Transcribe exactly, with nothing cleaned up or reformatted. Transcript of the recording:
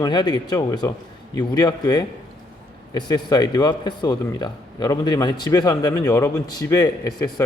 해야 되겠죠. 그래서 이 우리 학교의 에스에스아이디와 패스워드입니다. 여러분들이 만약 집에서 한다면 여러분 집의 SSI.